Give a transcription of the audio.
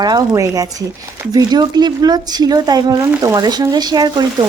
হয়ে গেছে। ভিডিও ক্লিপগুলো ছিল, তাই ভাবলাম তোমাদের সঙ্গে শেয়ার করি।